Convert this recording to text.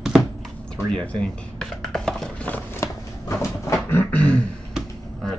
3, I think. All right,